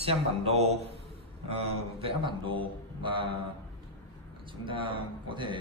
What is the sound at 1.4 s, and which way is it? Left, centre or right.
A man's voice, right.